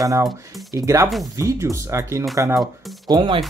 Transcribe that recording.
Canal e gravo vídeos aqui no canal com o